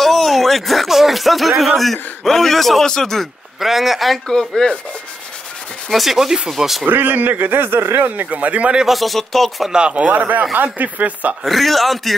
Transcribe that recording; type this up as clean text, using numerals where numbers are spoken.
Oh, ik dacht, oh, dat moeten we niet. Wat moeten we zo doen? Brengen en kopen. Maar zie ook die voetbalschoenen. Really nigga, dit is de real nigga, man. Die man was onze talk vandaag, man. We waren bij een anti-vissa. Real anti.